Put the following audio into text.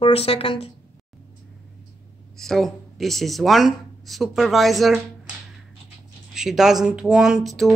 For a second. So this is one supervisor. She doesn't want to.